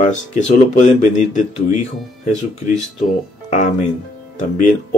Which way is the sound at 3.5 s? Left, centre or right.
Left.